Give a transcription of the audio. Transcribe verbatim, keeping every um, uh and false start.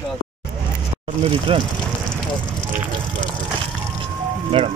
మీరు ఇటు రండి మేడం.